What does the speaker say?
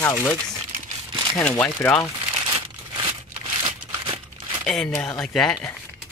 How it looks. Just kind of wipe it off. And like that.